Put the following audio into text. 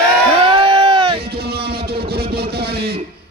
এই জন্য আমরা জোর করে বলতে পারি।